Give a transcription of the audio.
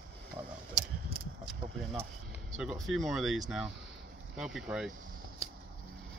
Right, that'll do. That's probably enough. So I've got a few more of these now. They'll be great.